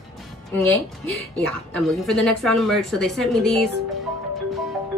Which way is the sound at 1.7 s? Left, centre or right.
Centre.